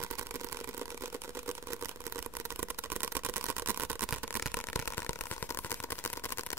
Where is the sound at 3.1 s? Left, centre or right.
Right.